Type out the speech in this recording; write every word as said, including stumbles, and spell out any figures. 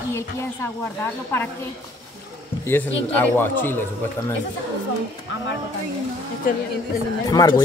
Y él piensa guardarlo, ¿para qué? Y es el agua chile, supuestamente. Eso se puso amargo también. Este, el, el, amargo.